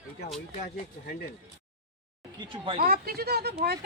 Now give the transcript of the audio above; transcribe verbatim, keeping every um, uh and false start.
এইটা ওইটা আছে হ্যান্ডেল। কিছু ভয় নেই। সব কিছু তো অত ভয়।